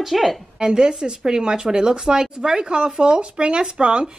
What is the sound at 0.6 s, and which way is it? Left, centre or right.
Speech, centre.